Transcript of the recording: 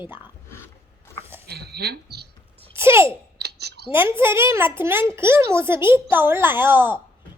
7. 냄새를 맡으면 그 모습이 떠올라요.